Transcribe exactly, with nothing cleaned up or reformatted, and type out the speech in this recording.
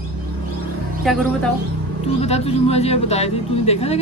क्या करूँ बताओ? तू बता, तुझे मुझे बताई थी, तूने देखा था?